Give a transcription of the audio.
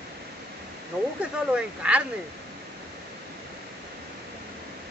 No busque solo en carne.